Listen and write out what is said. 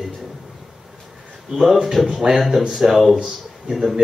Love to plant themselves in the